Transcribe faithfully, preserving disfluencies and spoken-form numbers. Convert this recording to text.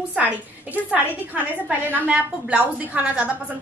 साड़ी, लेकिन साड़ी दिखाने से पहले ना मैं आपको ब्लाउज दिखाना ज्यादा पसंद।